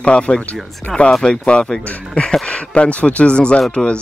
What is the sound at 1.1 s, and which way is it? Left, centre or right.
Speech, centre.